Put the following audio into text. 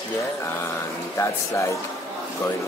Yeah. And that's like going.